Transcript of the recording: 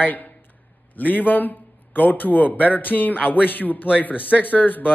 Leave him. Go to a better team. I wish you would play for the Sixers, but.